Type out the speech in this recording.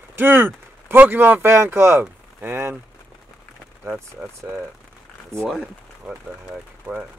Dude, Pokemon Fan Club! And that's it. That's What? It. What the heck? What?